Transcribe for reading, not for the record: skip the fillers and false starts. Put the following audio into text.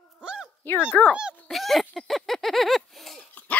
You're a girl.